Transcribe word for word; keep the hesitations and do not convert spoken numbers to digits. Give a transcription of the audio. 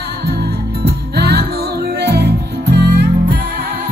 I'm over it.